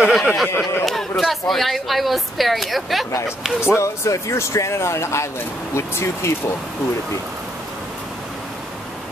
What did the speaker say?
Trust me, I will spare you. Nice. So if you were stranded on an island with two people, who would it be?